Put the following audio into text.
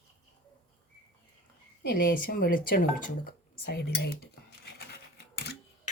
ഇനി ലേശം വെളിച്ചെണ്ണ ഒഴിച്ചു കൊടുക്കാം സൈഡിലായിട്ട്.